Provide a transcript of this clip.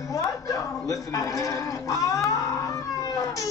What the? Listen to me, man. Ah!